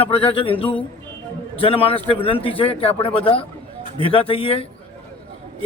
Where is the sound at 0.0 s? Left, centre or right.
Left.